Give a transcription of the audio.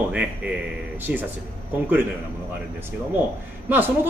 をね、審査するコンクールのようなものがあるんですけども、まあその